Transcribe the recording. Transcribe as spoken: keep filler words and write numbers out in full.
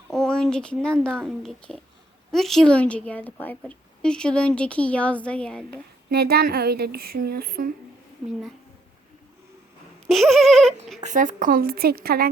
O öncekinden daha önceki. üç yıl önce geldi Piper. üç yıl önceki yazda geldi. Neden öyle düşünüyorsun? Bilmem. Kısa kollu tek karakter.